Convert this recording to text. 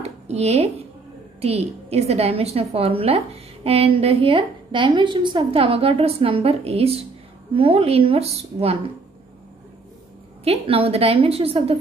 A T is the dimensional formula, and here dimensions of the Avogadro's number is mole inverse 1. Okay, now the dimensions of the